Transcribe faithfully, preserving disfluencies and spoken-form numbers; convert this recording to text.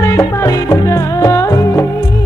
Rek balik deui.